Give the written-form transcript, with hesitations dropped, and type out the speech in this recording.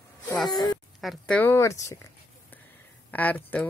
Класс. Артурчик. Артур.